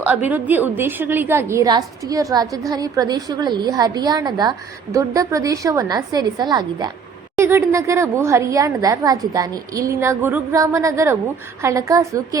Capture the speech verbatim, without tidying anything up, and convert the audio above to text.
ಅಭಿವೃದ್ಧಿ ಉದ್ದೇಶಗಳಿಗಾಗಿ ರಾಷ್ಟ್ರೀಯ ರಾಜಧಾನಿ ಪ್ರದೇಶಗಳಲ್ಲಿ ಹರಿಯಾಣದ ದೊಡ್ಡ ಪ್ರದೇಶವನ್ನು ಸೇರಿಸಲಾಗಿದೆ. ಚಂಡೀಗಢ ನಗರವು ಹರಿಯಾಣದ ರಾಜಧಾನಿ. ಇಲ್ಲಿನ ಗುರುಗ್ರಾಮ ನಗರವು ಹಣಕಾಸು.